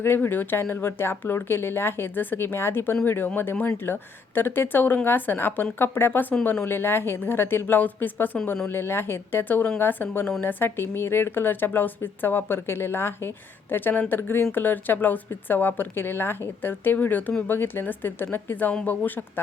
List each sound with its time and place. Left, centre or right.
0.0 s a woman's voice: left